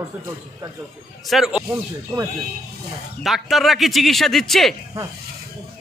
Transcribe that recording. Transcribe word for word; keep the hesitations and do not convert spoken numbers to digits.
চলছে, কাজ চলছে। স্যার, কমছে, কমেছে। ডাক্তাররা কি চিকিৎসা দিচ্ছে? হ্যাঁ।